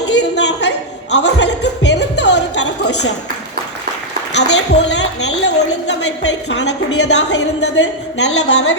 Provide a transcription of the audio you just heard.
இருந்தார்கள். அவர்களுக்கு பெருத்த ஒரு கரகோஷம். அதே போல நல்ல ஒழுங்கமைப்பை காணக்கூடியதாக இருந்தது. நல்ல.